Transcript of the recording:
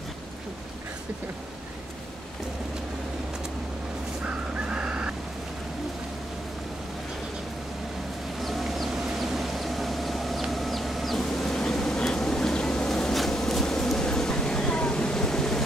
(no speech)